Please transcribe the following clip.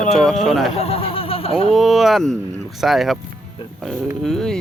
โชว์โชว์หน่อย อ้วนลูกไส้ครับ เอ้ย